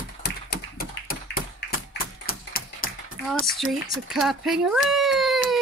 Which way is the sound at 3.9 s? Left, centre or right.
Centre.